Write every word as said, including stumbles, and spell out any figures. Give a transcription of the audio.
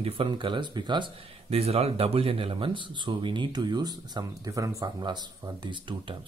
Different colors because these are all double n elements, so we need to use some different formulas for these two terms.